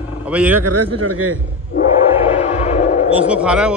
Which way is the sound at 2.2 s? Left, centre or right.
Centre.